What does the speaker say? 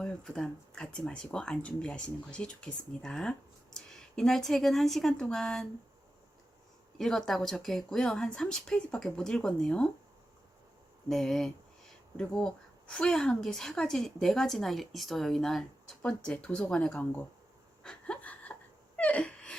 부담 갖지 마시고 안 준비하시는 것이 좋겠습니다. 이날 책은 1시간 동안 읽었다고 적혀 있고요. 한 30페이지밖에 못 읽었네요. 네. 그리고 후회한 게 세 가지, 네 가지나 있어요, 이날. 첫 번째, 도서관에 간 거.